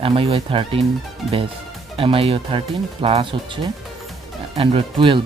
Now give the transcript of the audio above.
MIUI 13 base, MIUI 13 plus হচ্ছে Android 12।